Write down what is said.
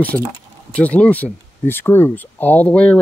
Just loosen these screws all the way around.